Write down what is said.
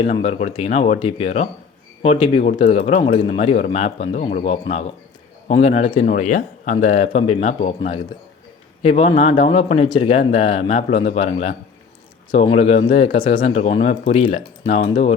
Number கொடுத்தீங்கன்னா OTP வரும். OTP கொடுத்ததுக்கப்புறம் உங்களுக்கு இந்த மாதிரி ஒரு மேப் வந்து உங்களுக்கு ஓப்பன் ஆகும். உங்கள் நிலத்தினுடைய அந்த FMB map open ஆகுது. இப்போது நான் டவுன்லோட் பண்ணி வச்சுருக்க இந்த மேப்பில் வந்து பாருங்களேன். ஸோ உங்களுக்கு வந்து கசகசன்னு இருக்கும், ஒன்றுமே புரியல. நான் வந்து ஒரு